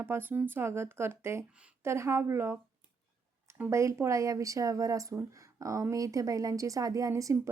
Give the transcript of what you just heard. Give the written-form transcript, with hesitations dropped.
पासून स्वागत करते. तर हा व्लॉग बैलपोळा या विषयावर असून मी इथे बैलांची साधी आणि सिंपल.